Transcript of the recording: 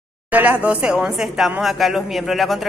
A las 12:11 estamos acá los miembros de la Contraloría.